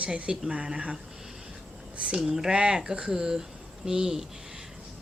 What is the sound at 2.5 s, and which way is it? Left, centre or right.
A woman's voice, right.